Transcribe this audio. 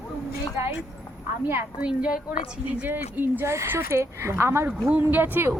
নেই গাইস, আমি এত এনজয় করেছি যে এনজয়ের চোটে আমার ঘুম গেছে।